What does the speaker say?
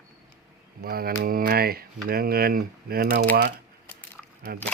ว่ากันไง เนื้อเงิน เนื้อนวะ